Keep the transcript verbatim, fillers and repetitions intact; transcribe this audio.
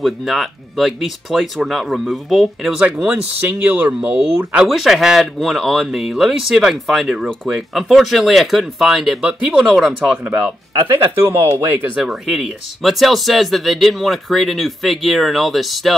With not, like, these plates were not removable, and it was like one singular mold. I wish I had one on me. Let me see if I can find it real quick. Unfortunately, I couldn't find it, but people know what I'm talking about. I think I threw them all away because they were hideous. Mattel says that they didn't want to create a new figure and all this stuff.